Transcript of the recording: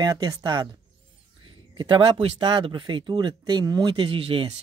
Atestado. Porque trabalhar para o Estado, prefeitura, tem muita exigência.